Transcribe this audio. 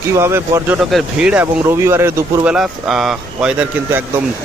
কিভাবে পর্যটকের ভিড় এবং রবিবারের দুপুরবেলা ওয়েদার কিন্তু একদম।